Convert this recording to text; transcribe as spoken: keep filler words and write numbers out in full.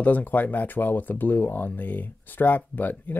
It doesn't quite match well with the blue on the strap, but you know.